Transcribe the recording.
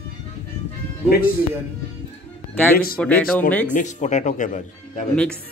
Gobi biryani. Cabbage potato mix. Mix potato cabbage. Mix.